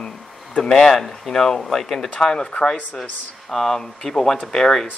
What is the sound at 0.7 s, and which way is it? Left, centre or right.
Speech, centre.